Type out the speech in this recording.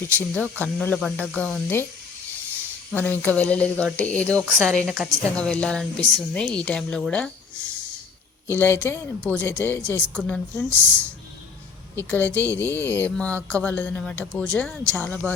అనిపించిందో, కన్నుల పండగగా ఉంది. మనం ఇంకా వెళ్ళలేదు కాబట్టి ఏదో ఒకసారి అయినా ఖచ్చితంగా వెళ్ళాలనిపిస్తుంది ఈ టైంలో కూడా. ఇలా అయితే పూజ అయితే చేసుకున్నాను ఫ్రెండ్స్. ఇక్కడైతే ఇది మా అక్క వాళ్ళదన్నమాట పూజ, చాలా బాగా.